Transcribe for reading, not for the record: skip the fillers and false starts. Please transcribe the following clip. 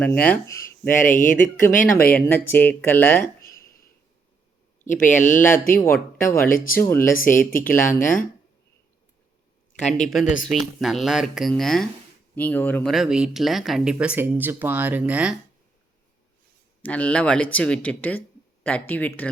வேறு எதுக்குமே நம்ம எண்ணெய் சேர்க்கலை. இப்போ எல்லாத்தையும் ஒட்டை வலித்து உள்ளே சேர்த்திக்கலாங்க. கண்டிப்பாக இந்த ஸ்வீட் நல்லா இருக்குங்க. நீங்கள் ஒரு முறை வீட்டில் கண்டிப்பாக செஞ்சு பாருங்கள். நல்லா வலித்து விட்டுட்டு தட்டி விட்டுறலாம்.